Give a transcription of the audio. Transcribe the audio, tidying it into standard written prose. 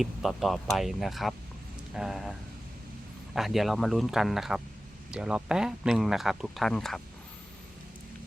ปต่อๆไปนะครับ เดี๋ยวเรามาลุ้นกันนะครับ เดี๋ยวรอแป๊บหนึ่งนะครับทุกท่านครับ